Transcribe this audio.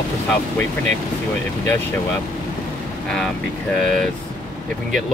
Walter's house to wait for Nick to see if he does show up. Because if we can get